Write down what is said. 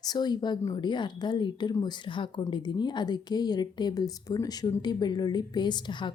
So ಇವಾಗ ನೋಡಿ, ಅರ್ಧ ಲೀಟರ್ ಮೊಸರು ಹಾಕ್ಕೊಂಡಿದ್ದೀನಿ. ಅದಕ್ಕೆ 2 ಟೇಬಲ್ ಸ್ಪೂನ್ ಶುಂಠಿ ಬೆಳ್ಳುಳ್ಳಿ ಪೇಸ್ಟ್.